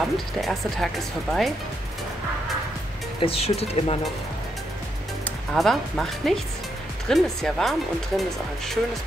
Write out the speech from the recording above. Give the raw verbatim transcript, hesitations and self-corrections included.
Der erste Tag ist vorbei. Es schüttet immer noch. Aber macht nichts. Drin ist ja warm und drin ist auch ein schönes